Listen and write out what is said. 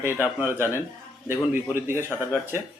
এটা আপনারা জানেন। দেখুন বিপরীত দিকে সাঁতার কাটছে।